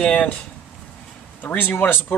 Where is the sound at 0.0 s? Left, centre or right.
Centre.